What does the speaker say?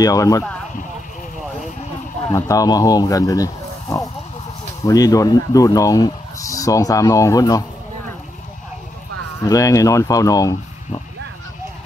เดียวกันหมด มาเต้ามาโฮมกันอยู่นี่เนาะ วันนี้โดนดูดหนองสองสามหนองพุ่นเนาะ แรงนี่นอนเฝ้าหนองเนาะ